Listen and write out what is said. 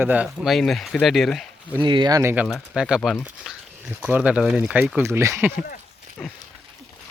Main ಪಿದಾಡಿಯರು ಒಂಜಿ ಯಾನ್ ಎಂಕಲ್ನ pack up on ಕೋರ್ದಾಟದ ಒಂಜಿ ಕೈ ಕುಲ್ತುಲೆ.